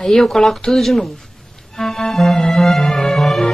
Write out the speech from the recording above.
Aí eu coloco tudo de novo.